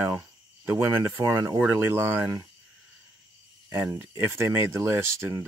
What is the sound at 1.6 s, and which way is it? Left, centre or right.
Speech, right.